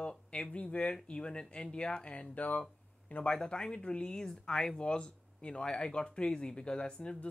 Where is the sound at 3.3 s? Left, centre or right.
Centre.